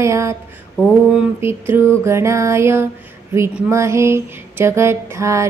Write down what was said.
ॐ पितृगणाय विद्महे जगद्धारिणे।